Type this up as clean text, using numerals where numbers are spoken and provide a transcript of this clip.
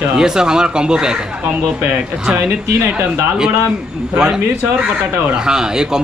ये सब हमारा कॉम्बो पैक है। कॉम्बो पैक, अच्छा। इन्हें तीन आइटम, दाल वड़ा, फ्राई मिर्च और बटाटा वड़ा। हाँ, ये कॉम्बो।